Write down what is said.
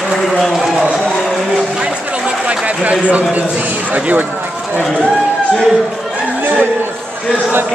Mine's gonna look like I've got some disease. Like you were. Thank you. See?